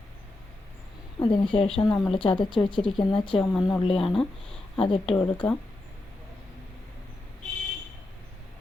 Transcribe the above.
അതിനുശേഷം നമ്മൾ ചതച്ച് വെച്ചിരിക്കുന്ന ചുമന്നുള്ളിയാണ്, അതിട്ട് കൊടുക്കാം.